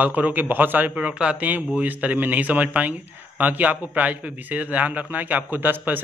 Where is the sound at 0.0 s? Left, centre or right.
Right.